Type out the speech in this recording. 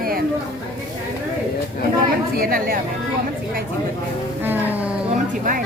น มันเสียนั่นแล้วแม่ตัวมันสิใกล้สิเบิดแล้ว ตัวมันสิไหว